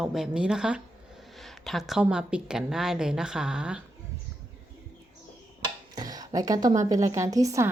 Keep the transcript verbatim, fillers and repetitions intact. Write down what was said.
แบบนี้นะคะ ทักเข้ามาปิดกันได้เลยนะคะ รายการต่อมาเป็นรายการที่